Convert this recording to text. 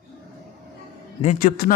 నేను చెప్తున్నా.